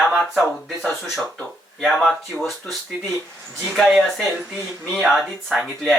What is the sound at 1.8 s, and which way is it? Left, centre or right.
Speech, centre.